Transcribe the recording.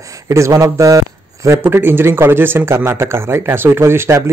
It is one of the reputed engineering colleges in Karnataka, right? And so it was established